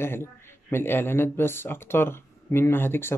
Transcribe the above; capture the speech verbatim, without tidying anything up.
الأهلي من الإعلانات بس أكتر من ما هتكسب.